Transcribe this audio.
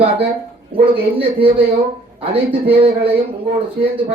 உங்களுக்கு என்ன தேவையோ அனைத்து தேவைகளையும் உங்களோடு சேர்ந்து.